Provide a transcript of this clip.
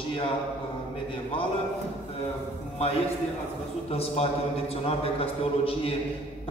Medievală. Mai este, ați văzut în spate, un dicționar de casteologie.